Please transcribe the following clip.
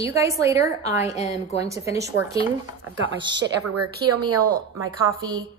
You guys later. I am going to finish working. I've got my shit everywhere, keto meal, my coffee.